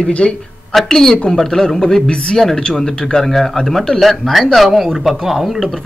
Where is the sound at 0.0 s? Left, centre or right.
Left.